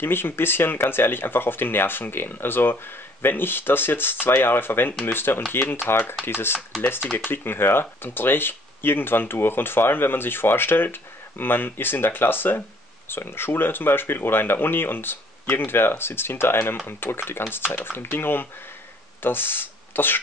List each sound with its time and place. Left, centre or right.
0.0 s speech: left